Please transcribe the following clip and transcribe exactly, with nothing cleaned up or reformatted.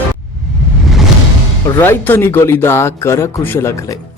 ರೈತನಿಗೊಲಿದ ಕರಕುಶಲ ಕಲೆ.